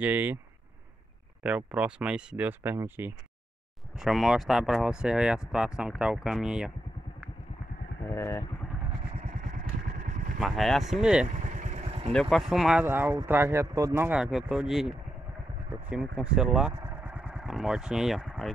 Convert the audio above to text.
E aí, até o próximo aí, se Deus permitir. Deixa eu mostrar pra vocês aí a situação que tá o caminho aí, ó. Mas é assim mesmo. Não deu pra filmar o trajeto todo não, cara, que eu tô de... Eu filmo com o celular. A motinha aí, ó. Aí.